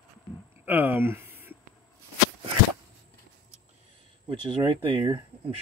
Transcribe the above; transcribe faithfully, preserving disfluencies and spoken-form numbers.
Um, which is right there. I'm